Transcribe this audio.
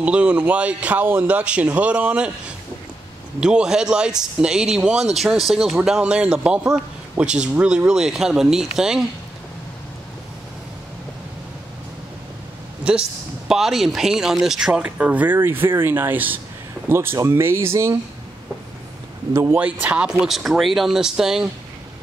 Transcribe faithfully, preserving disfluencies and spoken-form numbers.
Blue and white, cowl induction hood on it, dual headlights in the eighty-one. The turn signals were down there in the bumper, which is really, really a kind of a neat thing. This body and paint on this truck are very, very nice. Looks amazing. The white top looks great on this thing.